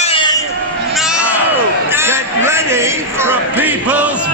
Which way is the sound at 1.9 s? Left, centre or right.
Centre.